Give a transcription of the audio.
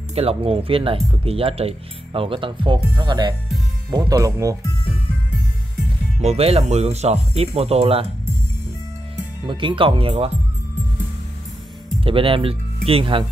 Cái lọc nguồn phía này cực kỳ giá trị và một cái tăng phô rất là đẹp, 4 tổ lọc nguồn. Mỗi vé là 10 con sò, ít Motorola mới kiến công nha các bác. Thì bên em chuyên hàng.